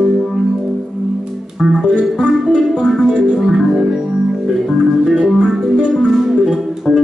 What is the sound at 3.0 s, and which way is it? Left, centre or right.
Music, right.